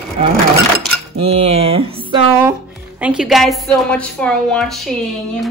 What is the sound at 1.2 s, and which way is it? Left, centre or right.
Speech, centre.